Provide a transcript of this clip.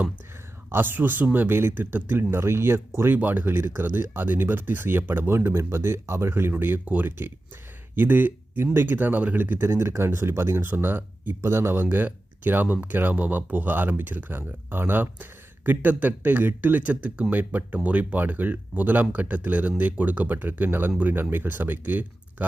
அஸ்வசும வேலை திட்டத்தில் நிறைய குறைபாடுகள் இருக்கிறது, அது நிவர்த்தி செய்யப்பட வேண்டும் என்பது அவர்களினுடைய கோரிக்கை. இது இன்றைக்கு தான் அவர்களுக்கு தெரிந்திருக்கான்னு சொல்லி பார்த்தீங்கன்னு சொன்னால், இப்போ தான் அவங்க கிராமம் கிராமமாக போக ஆரம்பிச்சிருக்கிறாங்க. ஆனால் கிட்டத்தட்ட 8 லட்சத்துக்கும் மேற்பட்ட முறைப்பாடுகள் முதலாம் கட்டத்திலிருந்தே கொடுக்கப்பட்டிருக்கு நலன்புரி நன்மைகள் சபைக்கு.